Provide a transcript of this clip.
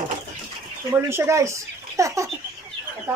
Tumalon siya guys.